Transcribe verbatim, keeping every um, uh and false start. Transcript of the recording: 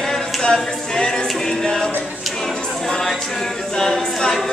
Suckers, hitters, we know. We just want you to love us like.